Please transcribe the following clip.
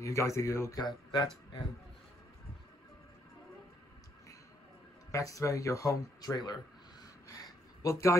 You guys need to look at that and Maxway your home trailer. Well, guys.